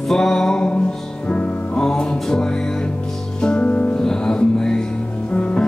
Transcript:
Falls on plans that I've made.